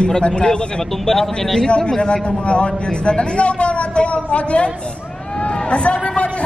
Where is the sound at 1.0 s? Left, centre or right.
Centre.